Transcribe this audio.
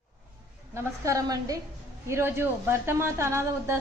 నమస్కారం అండి. ఈరోజు భరతమాత అనాథ వృద్ధ.